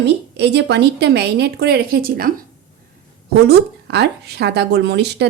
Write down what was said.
আমি এই যে পনিরটা ম্যারিনেট করে রেখেছিলাম, হলুদ আর সাদা গোলমরিচটা।